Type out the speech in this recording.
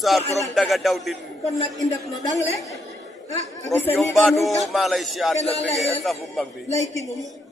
Sarr borom daga dawdin. Kon nag i ndet no ɗang le. Borom yombaado maa lay siyaar la bëggee staff bu mag bi. Laykinum.